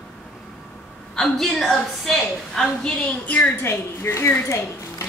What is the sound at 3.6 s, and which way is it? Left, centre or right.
A woman's voice, left.